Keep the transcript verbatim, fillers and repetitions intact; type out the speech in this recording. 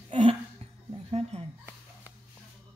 Đã phát hành.